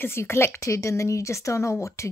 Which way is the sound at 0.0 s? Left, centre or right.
Left.